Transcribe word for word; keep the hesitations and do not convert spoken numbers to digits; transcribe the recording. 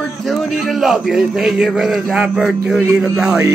Opportunity to love you. Thank you for this opportunity to value.